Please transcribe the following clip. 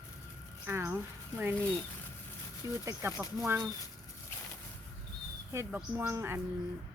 อ้าว มื้อนี้อยู่แต่กับบักม่วง เฮ็ดบักม่วงอัน